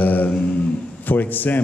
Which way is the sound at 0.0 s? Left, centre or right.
Left.